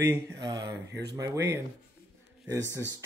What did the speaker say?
Here's my weigh-in. This is